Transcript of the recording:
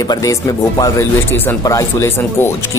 प्रदेश में Bhopal railway station पर isolation coach की।